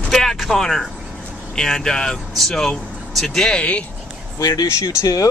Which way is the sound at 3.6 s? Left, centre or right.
Left.